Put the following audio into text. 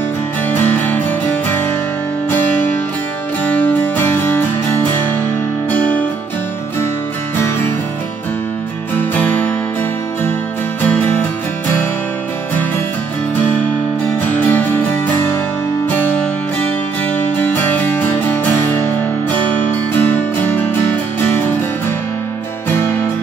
(no speech)